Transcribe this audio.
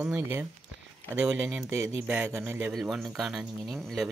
ഒന്നുമില്ല. അതേപോലെ തന്നെ ഇത് ഈ ബാഗാണ്. ലെവൽ 1 കാണാൻ ഇങ്ങനെയും ലെവൽ.